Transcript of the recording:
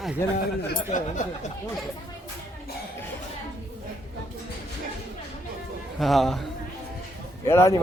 હા, એડાની.